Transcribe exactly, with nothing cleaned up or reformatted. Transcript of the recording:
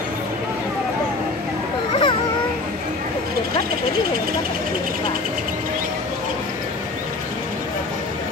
De plata te dije, de plata te dije, va.